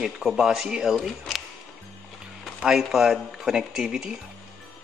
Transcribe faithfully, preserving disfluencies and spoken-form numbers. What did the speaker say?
With Cobasi L E, iPad connectivity.